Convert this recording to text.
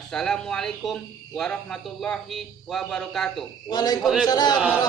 Assalamualaikum warahmatullahi wabarakatuh. Waalaikumsalam.